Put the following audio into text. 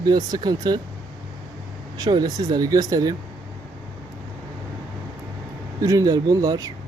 Biraz sıkıntı. Şöyle sizlere göstereyim. Ürünler bunlar.